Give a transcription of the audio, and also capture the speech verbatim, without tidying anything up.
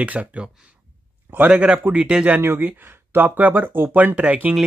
देख सकते हो। और अगर आपको डिटेल जाननी होगी तो आपको यहाँ पर open tracking link.